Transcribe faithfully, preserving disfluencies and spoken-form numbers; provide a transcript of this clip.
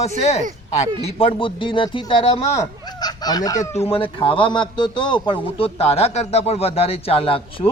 હશે, આટલી પણ બુદ્ધિ નથી તારામાં. અને કે તું મને ખાવા માંગતો તો, પણ હું તો તારા કરતા પણ વધારે ચાલાક છું.